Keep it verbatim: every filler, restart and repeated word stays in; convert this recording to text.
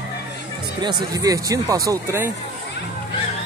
As crianças divertindo, passou o trem.